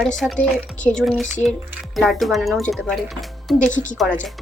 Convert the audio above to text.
সাথে খেজুর মিশিয়ে লাড্ডু বানানোও যেতে পারে, দেখি কি করা যায়।